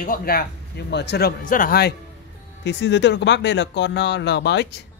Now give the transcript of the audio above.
Gọn gàng nhưng mà chất âm rất là hay. Thì xin giới thiệu với các bác đây là con L3X.